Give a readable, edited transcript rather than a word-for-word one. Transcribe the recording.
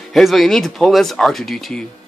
Here's what you need to pull this R2-D2.